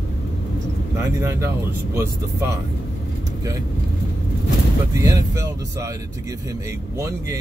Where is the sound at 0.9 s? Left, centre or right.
Centre.